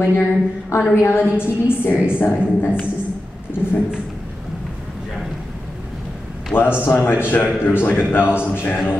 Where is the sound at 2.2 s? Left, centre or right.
Left.